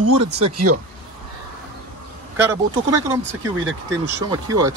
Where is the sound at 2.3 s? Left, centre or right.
Centre.